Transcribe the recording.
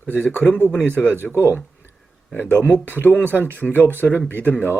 그래서 이제 그런 부분이 있어가지고 너무 부동산 중개업소를 믿으면